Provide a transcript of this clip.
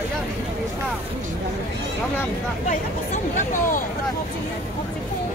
1、2、3，咁樣唔得。喂，一個手唔得喎，托住托住。